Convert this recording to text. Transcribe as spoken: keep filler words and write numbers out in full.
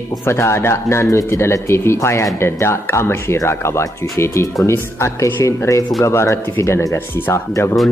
Uffata aadaa naannoo itti dhalattee fi faaya adda addaa qaama isheerraa qabaachuu isheeti. Kunis akka isheen reefu gabaa irratti fidan agarsiisa. Gabroonni.